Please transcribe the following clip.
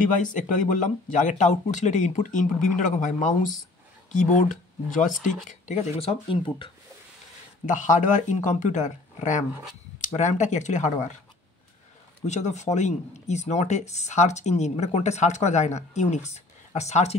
Device একটু আগে বললাম যে আগেরটা আউটপুট ছিল, এটা ইনপুট। ইনপুট বিভিন্ন রকম হয়, mouse, keyboard, joystick, ঠিক আছে, এগুলো সব input. The hardware in computer, RAM. র্যামটা কি actually hardware. Which of the following is not a search engine? মানে কোনটা সার্চ করা যায় না? ইউনিক্স। আর সার্চ।